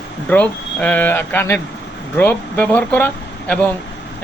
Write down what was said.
Drop, কানের drop ব্যবহার করা এবং।